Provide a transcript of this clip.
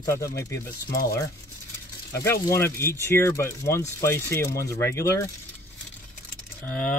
I thought that might be a bit smaller. I've got one of each here, but one's spicy and one's regular.